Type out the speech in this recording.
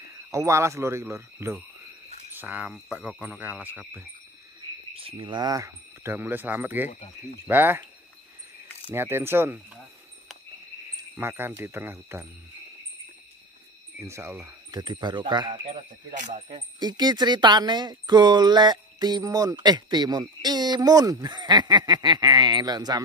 Alas lur iki lur. Lho. Sampai kok kono ke alas kabeh. Bismillah, udah mulai selamat nggih. Mbah. Niatin sun. Makan di tengah hutan. Insya Allah jadi barokah. Iki ceritane golek timun, timun, imun. Lho.